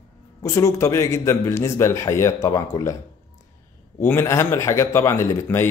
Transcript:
وسلوك طبيعي جدا بالنسبة للحيات طبعا كلها. ومن أهم الحاجات طبعا اللي بتميز.